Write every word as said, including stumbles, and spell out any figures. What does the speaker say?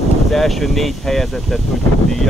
Az első négy helyezettet tudjuk díjazni.